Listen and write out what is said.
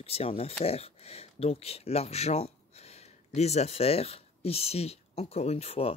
Succès en affaires. Donc l'argent, les affaires. Ici, encore une fois,